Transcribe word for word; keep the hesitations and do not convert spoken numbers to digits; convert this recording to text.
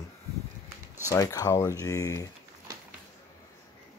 Psychology.